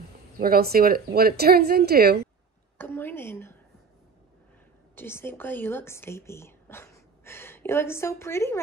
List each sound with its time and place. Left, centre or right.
0.4 s a woman's voice: right
2.8 s a woman's voice: centre
4.9 s speech: centre